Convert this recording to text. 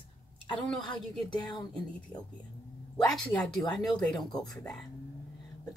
I don't know how you get down in Ethiopia. Well, actually, I do. I know they don't go for that. But